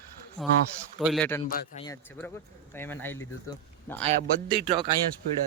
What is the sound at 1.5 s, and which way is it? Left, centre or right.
Speech, left.